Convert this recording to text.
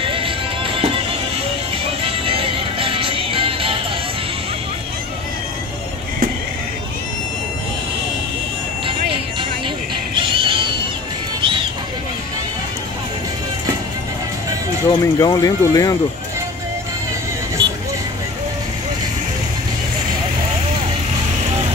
Domingão lindo, lindo.